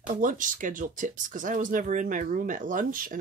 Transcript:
Lunch schedule tips, because I was never in my room at lunch and